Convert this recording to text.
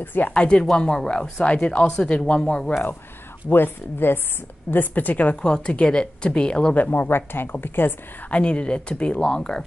Yeah, I did one more row. So I also did one more row with this particular quilt to get it to be a little bit more rectangle because I needed it to be longer.